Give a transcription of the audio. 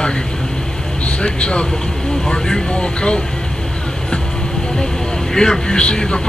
Six of them are newborn colt. If you see the